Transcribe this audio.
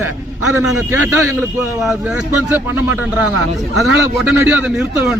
அதை நாங்க கேட்டா எங்களுக்கு ரெஸ்பான்ஸே பண்ண மாட்டேன்றாங்க. அதனால உடனடியாக அதை நிறுத்த வேண்டும்.